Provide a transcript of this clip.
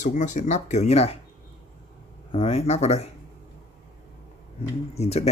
Súng nó sẽ nắp kiểu như này. Đấy, nắp vào đây. Nhìn rất đẹp.